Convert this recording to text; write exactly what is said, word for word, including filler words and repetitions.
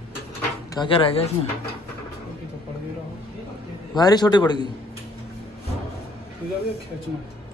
क्या क्या रह गया इसमें? तो पड़ ही रहा। वायर ही छोटी पड़ गई। खींचना।